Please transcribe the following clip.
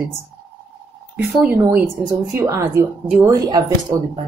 Before you know it, in some few hours, they already harvest all the bananas.